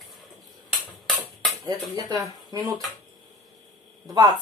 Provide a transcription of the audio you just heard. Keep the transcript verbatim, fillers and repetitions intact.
Это где-то минут двадцать.